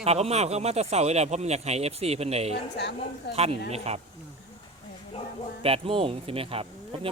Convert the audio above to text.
ครับ ผมมา ก็มาแต่เช้าเลยแหละ ผมอยากให้เอฟซีเพิ่นได้ 3 โมงครึ่ง ทันไหมครับ 8 โมงใช่ไหมครับ ผมจะ